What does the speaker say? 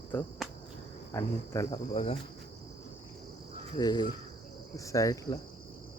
आणि तलाव बघा, हे साईडला.